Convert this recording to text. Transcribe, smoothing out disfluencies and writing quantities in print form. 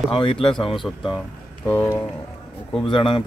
हांव इतलें सांगूंक सोदतां, तो खूब जाणांक.